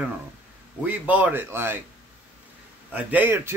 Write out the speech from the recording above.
General. We bought it like a day or two.